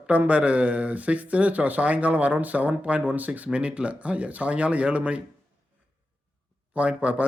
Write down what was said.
September 6 சாயங்காலம் around 7.16 மினிட்ல, சாயங்காலம் 7 மணி பாயிண்ட்.